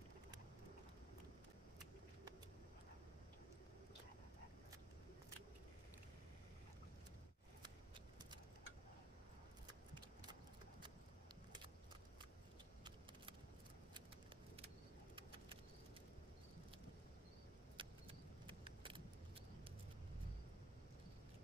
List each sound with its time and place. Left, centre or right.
17.7 s vehicle: centre